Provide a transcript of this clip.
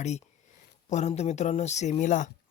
गाडी. परंतु मित्रांनो, सेमीला.